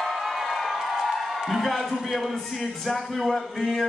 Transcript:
You guys will be able to see exactly what Liam